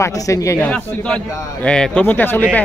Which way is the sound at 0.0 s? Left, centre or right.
Left.